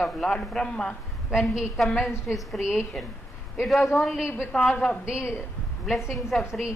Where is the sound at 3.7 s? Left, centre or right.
Centre.